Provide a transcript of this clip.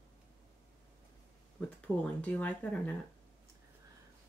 With the pooling. Do you like that or not?